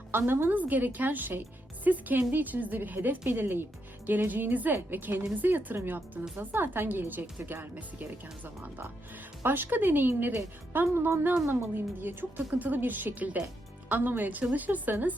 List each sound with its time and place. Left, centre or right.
0.1 s a woman's voice: right
0.5 s a woman's voice: right
9.4 s a woman's voice: right